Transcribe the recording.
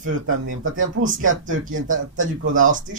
Föltenném. Tehát ilyen plusz kettőként tegyük oda azt is.